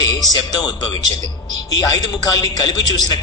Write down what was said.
శబ్దం ఉద్భవించింది. ఈ 5 ముఖాల్ని కలిపి చూసిన.